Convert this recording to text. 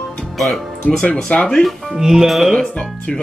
Like, I'm gonna say wasabi. No. That's not too.